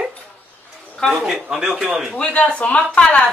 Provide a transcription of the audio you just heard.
Kanpe. Anben ok manmi. Wi gason, m ap pale avè.